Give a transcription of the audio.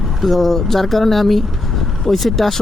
তো যার কারণে আমি ওই সাইডটা।